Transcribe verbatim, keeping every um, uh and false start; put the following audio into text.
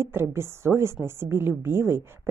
Хитрый, бессовестный, себелюбивый.